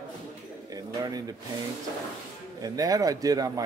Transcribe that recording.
And learning to paint. And that I did on my